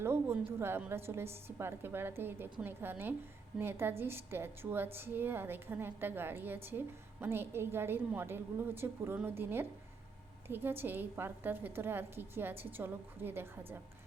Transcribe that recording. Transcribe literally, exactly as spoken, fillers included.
Hello বন্ধুরা, আমরা চলে এসেছি পার্কে বেড়াতে। এই দেখুন, এখানে নেতাজি স্ট্যাচু আছে, আর এখানে একটা গাড়ি আছে। মানে এই গাড়ির মডেলগুলো হচ্ছে পুরোনো দিনের, ঠিক আছে। এই পার্কটার ভেতরে আর কি কি আছে চলো ঘুরে দেখা যাক।